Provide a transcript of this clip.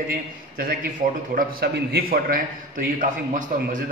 जैसा कि फोटो थोड़ा सा भी नहीं फट रहा है, तो ये काफ़ी मस्त और मज़ेदार।